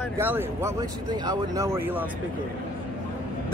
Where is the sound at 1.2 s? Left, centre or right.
Centre.